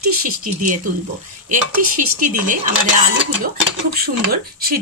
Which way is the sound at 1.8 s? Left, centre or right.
Right.